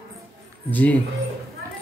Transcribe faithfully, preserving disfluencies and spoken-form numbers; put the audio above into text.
जी।